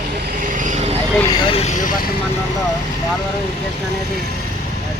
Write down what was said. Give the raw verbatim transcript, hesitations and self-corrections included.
అయితే ఈరోజు దేవీపట్నం మండలంలో పోలవరం ఇరిగేషన్ అనేది.